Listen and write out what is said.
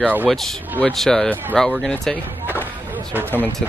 Figure out which route we're gonna take. So we're coming to